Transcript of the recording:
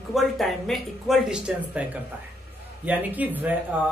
equal time में equal distance तय करता है, यानी कि